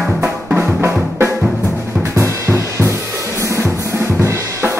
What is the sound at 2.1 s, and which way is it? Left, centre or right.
Drum kit, right.